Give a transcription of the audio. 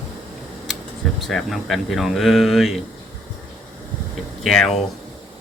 แซ่บๆ นำกันพี่น้องเอ้ย เฮ็ดแจ่ว